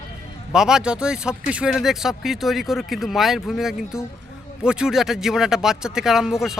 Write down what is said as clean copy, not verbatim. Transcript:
বাবা যতই সব কিছু এনে দেখ, সব কিছু তৈরি করুক, কিন্তু মায়ের ভূমিকা কিন্তু প্রচুর একটা জীবন, একটা বাচ্চা থেকে আরম্ভ করে।